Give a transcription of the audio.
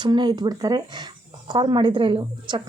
ಸುಮ್ಮನೆ ಇದ್ದುಬಿಡ್ತಾರೆ. ಕಾಲ್ ಮಾಡಿದರೆ ಎಲ್ಲೋ ಚೆಕ್.